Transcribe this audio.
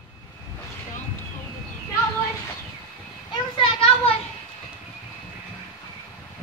Got one. Emerson, I got one.